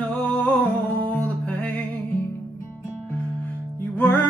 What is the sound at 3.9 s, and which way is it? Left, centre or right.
Music, left.